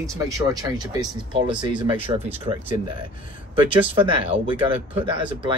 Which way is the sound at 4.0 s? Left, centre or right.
Centre.